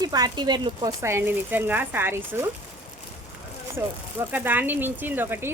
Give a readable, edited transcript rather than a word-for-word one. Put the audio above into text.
Party wear look వస్తాయండి నిజంగా saris. So ఒకదాన్ని మించింది ఒకటి.